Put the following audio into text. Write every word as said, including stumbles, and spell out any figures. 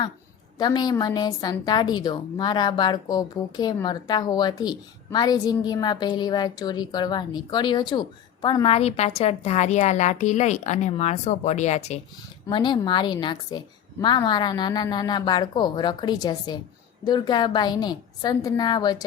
તમે મને સંતાડી દો. મારા બાળકો ભૂખે મરતા હોવાથી મારી જિંદગીમાં પહેલીવાર ચોરી કરવા નીકળ્યો છું, પણ મારી પાછળ ધારિયા લાઠી લઈ અને માણસો પડ્યા છે, મને મારી નાખશે. માં, મારા નાના નાના બાળકો રખડી જશે. દુર્ગાબાઈને સંતના વચન.